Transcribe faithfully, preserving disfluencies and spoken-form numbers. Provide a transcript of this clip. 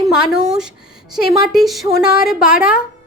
মানুষ, সে মাটি সোনার বাড়া।